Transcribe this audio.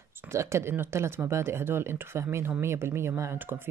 تأكد إنه الثلاث مبادئ هدول أنتم فاهمينهم 100%، ما عندكم.